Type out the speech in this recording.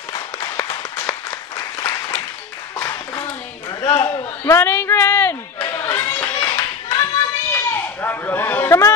Come on, Ingrid. Come on!